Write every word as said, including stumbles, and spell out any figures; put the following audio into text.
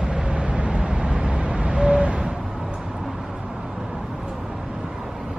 (no speech)